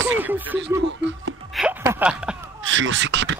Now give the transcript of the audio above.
Čio si.